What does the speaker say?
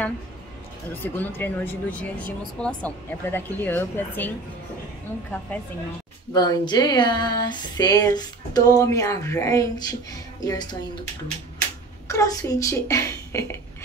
É o segundo treino hoje do dia de musculação. É pra dar aquele up, assim, um cafezinho. Bom dia! Sextou, minha gente! E eu estou indo pro CrossFit.